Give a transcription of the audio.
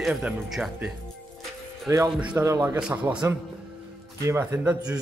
Ev də mülkiyyətdir. Real müştəri əlaqə saxlasın. Qiymətində cüzi.